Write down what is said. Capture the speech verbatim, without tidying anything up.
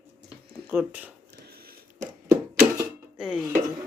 Good. এই যে।